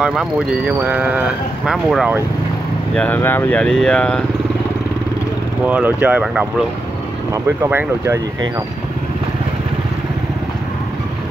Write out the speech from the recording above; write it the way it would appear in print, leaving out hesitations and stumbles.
Coi má mua gì nhưng mà má mua rồi. Giờ thành ra bây giờ đi mua đồ chơi bạn đồng luôn. Mà không biết có bán đồ chơi gì hay không.